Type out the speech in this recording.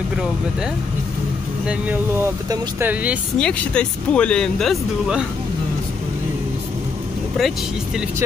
Сугробы, да? Намело, потому что весь снег, считай, с поля им, да, сдуло? Ну да, с полей весь. Ну, прочистили. Вчера.